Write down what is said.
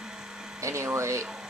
Anyway.